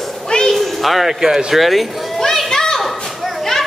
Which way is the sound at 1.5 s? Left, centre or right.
Centre.